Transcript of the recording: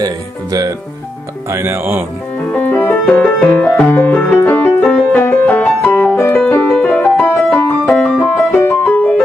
That I now own.